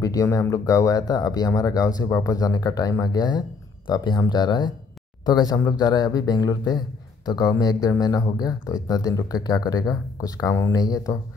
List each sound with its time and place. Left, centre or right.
0.0 s speech: centre